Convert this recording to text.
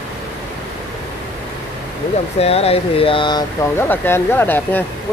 Những dòng xe ở đây thì còn rất là ken, rất là đẹp nha.